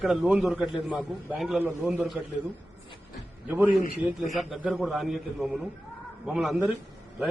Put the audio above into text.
ఇక్కడ లోన్ దొరకట్లేదు మాకు, బ్యాంకులలో లోన్ దొరకట్లేదు, ఎవరు ఏం చేయట్లేదు సార్, దగ్గర కూడా రానియట్లేదు మమ్మల్ని అందరూ.